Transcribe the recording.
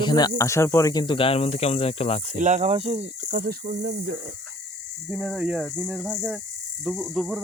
এখানে আসার পরে কিন্তু গায়ের মধ্যে কেমন যেন একটা লাগছে। এলাকাবাসীর কাছে শুনলাম যে দিনের ভাগে দুপুর।